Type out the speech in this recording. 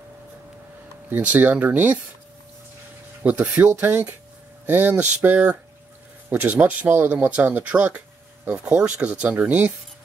You can see underneath with the fuel tank and the spare, which is much smaller than what's on the truck, of course, because it's underneath.